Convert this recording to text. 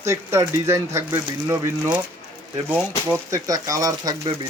প্রত্যেকটা ডিজাইন থাকবে ভিন্ন ভিন্ন এবং প্রত্যেকটা কালার থাকবে।